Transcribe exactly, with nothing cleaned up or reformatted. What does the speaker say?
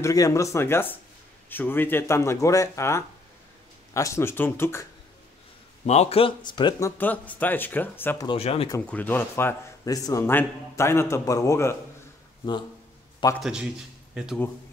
Другия мръсна газ. Ще го видите там нагоре, а аз ще нощувам тук. Малка, спретната стаечка. Сега продължаваме към коридора. Това е наистина най-тайната барлога на пактаджиите. Ето го.